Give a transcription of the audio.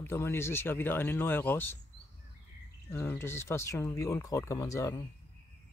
Kommt aber nächstes Jahr wieder eine neue raus. Das ist fast schon wie Unkraut, kann man sagen.